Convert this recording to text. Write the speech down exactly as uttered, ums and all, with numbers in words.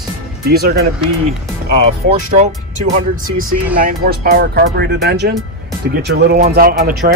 These are gonna be uh, four-stroke, two hundred C C, nine horsepower carbureted engine to get your little ones out on the trail.